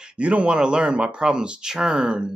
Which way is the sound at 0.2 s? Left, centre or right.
Right.